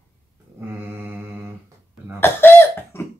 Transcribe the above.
No.